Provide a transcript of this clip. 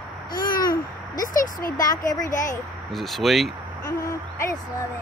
This takes me back every day. Is it sweet? Mm-hmm. I just love it.